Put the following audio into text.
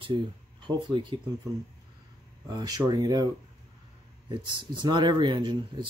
To hopefully keep them from shorting it out. It's not every engine. It's